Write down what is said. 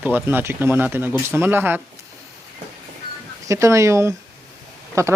At na-check naman natin na goods naman lahat. Ito na yung.